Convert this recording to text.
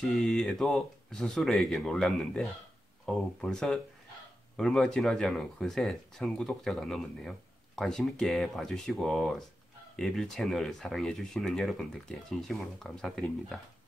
당시에도 스스로에게 놀랐는데 벌써 얼마 지나지 않은 그새 1000구독자가 넘었네요. 관심있게 봐주시고 예빌 채널 사랑해주시는 여러분들께 진심으로 감사드립니다.